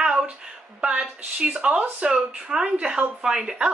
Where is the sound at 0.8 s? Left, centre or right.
Right.